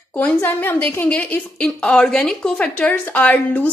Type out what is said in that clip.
coenzyme में हम देखेंगे if inorganic cofactors are